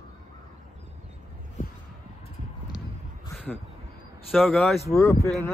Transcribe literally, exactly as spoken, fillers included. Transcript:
So guys, we're up here now.